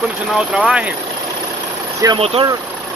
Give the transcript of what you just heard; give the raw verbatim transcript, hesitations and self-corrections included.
Acondicionado trabaje. Si el motor